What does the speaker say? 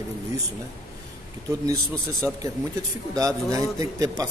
Isso, né? Que tudo nisso você sabe que é com muita dificuldade, né? A gente tem que ter